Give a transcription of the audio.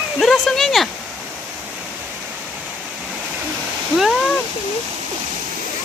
Deras sungainya. Wah.